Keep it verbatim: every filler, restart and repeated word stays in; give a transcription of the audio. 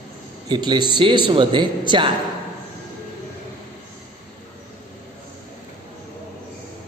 એટલે શેષ વધે ચાર.